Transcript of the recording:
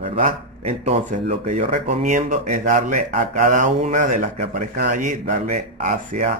¿verdad? Entonces lo que yo recomiendo es darle a cada una de las que aparezcan allí, darle hacia